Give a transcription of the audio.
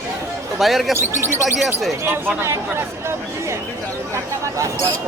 তো ভাইয়ের কাছে কি কি পাখি আছে?